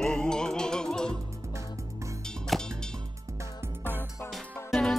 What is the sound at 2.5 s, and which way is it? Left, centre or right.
Music, centre.